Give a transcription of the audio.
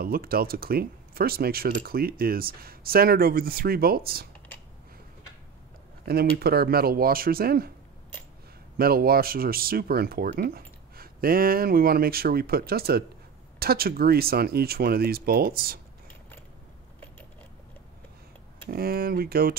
Look DeltaCleat. First, make sure the cleat is centered over the three bolts. And then we put our metal washers in. Metal washers are super important. Then we want to make sure we put just a touch of grease on each one of these bolts. And we go